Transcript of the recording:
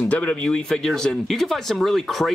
WWE figures, and you can find some really crazy